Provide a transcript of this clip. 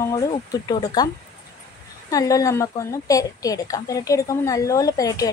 കൂടി ഉപ്പിട്ട് കൊടുക്കാം. നല്ലപോലെ നമുക്കൊന്ന് പുരട്ടിയെടുക്കാം. പുരട്ടിയെടുക്കുമ്പോൾ നല്ലപോലെ പുരട്ടി.